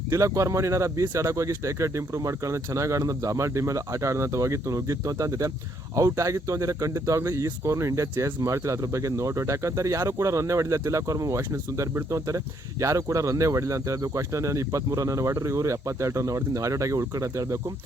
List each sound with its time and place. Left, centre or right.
0.1 s speech: right